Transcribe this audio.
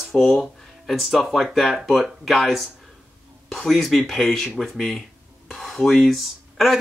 Full and stuff like that. But guys, please be patient with me. Please. And I